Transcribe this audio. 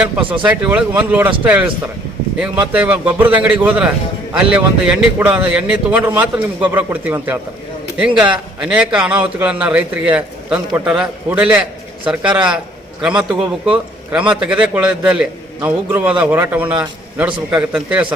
ಏನಪ್ಪ ಸೊಸೈಟಿ ಒಳಗೆ ಒಂದು ಲೋಡ್ ಅಷ್ಟೇ ಇಳಿಸ್ತಾರೆ. ಈಗ ಮತ್ತೆ ಇವಾಗ ಗೊಬ್ಬರದ ಅಂಗಡಿಗೆ ಹೋದ್ರೆ ಅಲ್ಲಿ ಒಂದು ಎಣ್ಣೆ ಕೂಡ, ಎಣ್ಣೆ ತೊಗೊಂಡ್ರೆ ಮಾತ್ರ ನಿಮ್ಗೆ ಗೊಬ್ಬರ ಕೊಡ್ತೀವಿ ಅಂತ ಹೇಳ್ತಾರೆ. ಹಿಂಗೆ ಅನೇಕ ಅನಾಹುತಗಳನ್ನು ರೈತರಿಗೆ ತಂದು ಕೊಟ್ಟಾರ. ಕೂಡಲೇ ಸರ್ಕಾರ ಕ್ರಮ ತಗೋಬೇಕು. ಕ್ರಮ ತೆಗೆದುಕೊಳ್ಳದಿದ್ದಲ್ಲಿ ನಾವು ಉಗ್ರವಾದ ಹೋರಾಟವನ್ನು ನಡೆಸಬೇಕಾಗತ್ತಂತೇಳಿ.